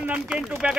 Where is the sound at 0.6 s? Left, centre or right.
Centre.